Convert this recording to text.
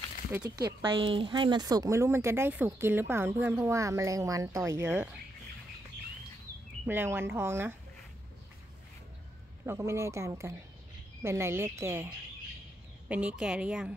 เดี๋ยวจะเก็บไปให้มันสุกไม่รู้มันจะได้สุกกินหรือเปล่าเพื่อนเพราะว่าแมลงวันต่อยเยอะ แมลงวันทองนะ เราก็ไม่แน่ใจเหมือนกัน เป็นไหนเรียกแก เป็นนี้แกหรือยัง